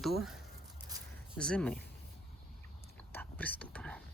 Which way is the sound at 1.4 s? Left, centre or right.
Centre.